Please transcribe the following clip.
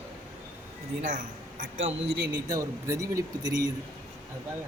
பார்த்தீங்கன்னா அக்கா மூஞ்சிலே இன்றைக்கி தான் ஒரு பிரதிபலிப்பு தெரியுது. அது பாருங்க.